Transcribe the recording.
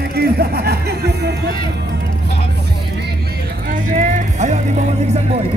Oke. Ayo di bawah zigzag boy.